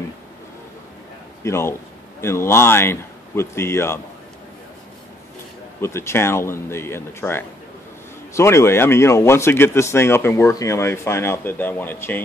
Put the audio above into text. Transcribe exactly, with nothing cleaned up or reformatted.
You know, in line with the uh, with the channel and the and the track. So anyway, I mean, you know, once I get this thing up and working, I might find out that I want to change.